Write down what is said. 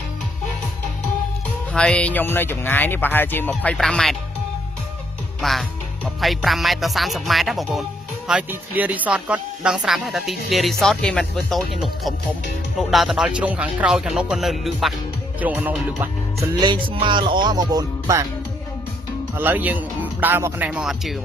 ហើយខ្ញុំនៅចម្ងាយនេះប្រហែលជា25ម៉ែត្របាទ25ម៉ែត្រទៅ30ម៉ែត្រណាបងប្អូន។ ហើយទីធ្លារីសតគាត់ដឹងស្រាប់ហើយតែទីធ្លារីសតគេមិនធ្វើតូចទេនោះធំធំនោះដើរទៅដល់ជ្រុងខាងក្រោយខាងនោះក៏នៅលឺបាសជ្រុងខាងនោះលឺបាសសលេងស្មើល្អបងប្អូនបាទ។ ឥឡូវយើងដើរមកនេះមកអត់ជឿ។